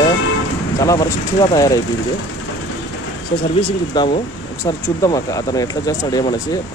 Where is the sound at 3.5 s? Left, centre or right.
Centre.